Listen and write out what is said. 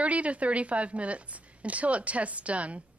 30 to 35 minutes until it tests done.